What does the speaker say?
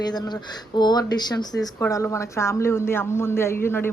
ఏదైనా over decisions తీసుకోవడాలు, మనకు family ఉంది, అమ్మ ఉంది, అయ్యున్నాడు.